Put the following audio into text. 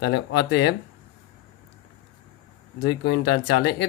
তাহলে অতএব 2 কুইন্টাল চালে,